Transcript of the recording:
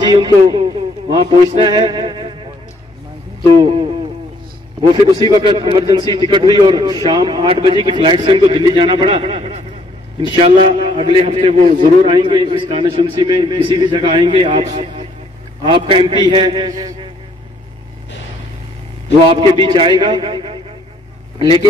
ही उनको वहां पहुंचना है, तो वो फिर उसी वक्त इमरजेंसी टिकट हुई और शाम 8 बजे की फ्लाइट से उनको दिल्ली जाना पड़ा। इंशाअल्लाह अगले हफ्ते वो जरूर आएंगे इस कॉन्स्टिट्यूंसी में, किसी भी जगह आएंगे। आपका एमपी है वो आपके बीच आएगा, लेकिन।